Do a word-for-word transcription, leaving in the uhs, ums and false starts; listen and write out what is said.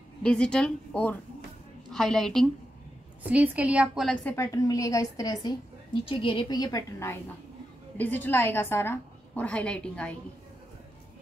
Digital और highlighting. Sleeves के लिए आपको अलग से पैटर्न मिलेगा इस तरह से, नीचे घेरे पे ये पैटर्न आएगा, डिजिटल आएगा सारा और हाईलाइटिंग आएगी।